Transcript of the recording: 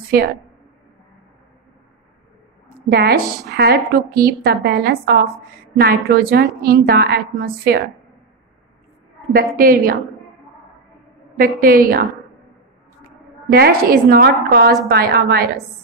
Dash help to keep the balance of nitrogen in the atmosphere. Bacteria. Bacteria. Dash is not caused by a virus.